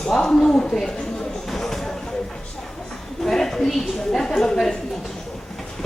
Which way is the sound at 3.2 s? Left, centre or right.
Centre.